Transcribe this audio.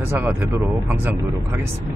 회사가 되도록 항상 노력하겠습니다.